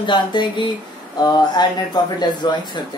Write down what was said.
जानते हैं कि add net profit less drawings करते।